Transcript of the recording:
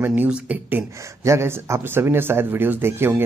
News 18। या guys, आप सभी ने शायद वीडियोस देखे होंगे।